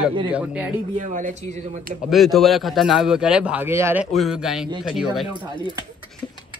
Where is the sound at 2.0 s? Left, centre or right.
Centre.